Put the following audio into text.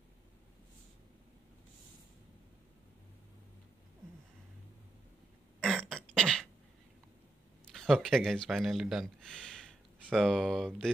Okay guys, finally done. So this.